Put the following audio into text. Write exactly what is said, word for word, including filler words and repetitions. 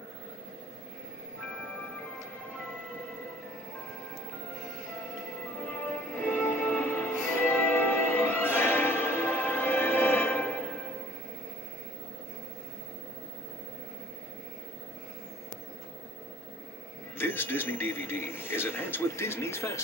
This Disney D V D is enhanced with Disney's Fast.